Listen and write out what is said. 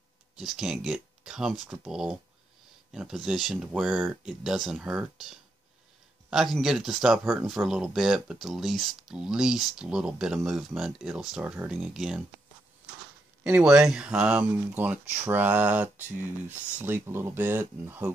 Just can't get comfortable in a position to where it doesn't hurt. I can get it to stop hurting for a little bit, but the least little bit of movement, it'll start hurting again. Anyway, I'm going to try to sleep a little bit and hope.